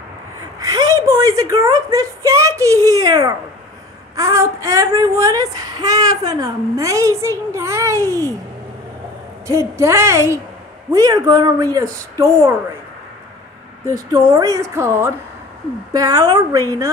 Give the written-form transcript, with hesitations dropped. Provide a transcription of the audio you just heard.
Hey, boys and girls, Miss Jackie here. I hope everyone is having an amazing day. Today, we are going to read a story. The story is called Ballerina.